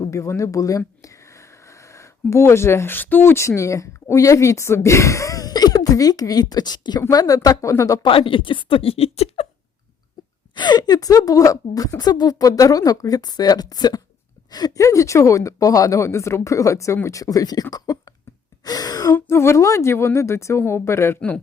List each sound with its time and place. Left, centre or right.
0.1 s speech: left
7.1 s a woman's voice: left
10.5 s a woman's voice: left
14.8 s a woman's voice: left
19.1 s speech: left